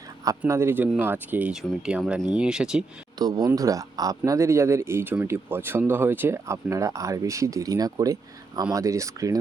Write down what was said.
আপনাদের জন্য আজকে এই জমিটি আমরা নিয়ে এসেছি। তো বন্ধুরা, আপনাদের যাদের এই জমিটি পছন্দ হয়েছে, আপনারা আর বেশি দেরি না করে আমাদের স্ক্রিনে।